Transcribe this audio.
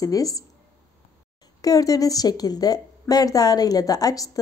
Gördüğünüz şekilde merdane ile de açtım.